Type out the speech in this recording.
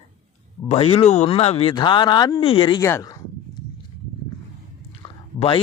బయలు ఉన్న విధానాన్ని ఎరిగారు.